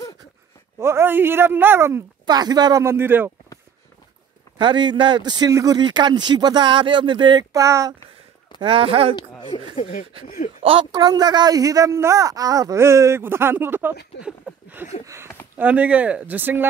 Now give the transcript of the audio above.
O, hirem na Pathibhara mandir yo. Hari na Siliguri Kanchi bazar yo medekpa. Okrong jaga hirem na are kudanu ro. Anige jusing.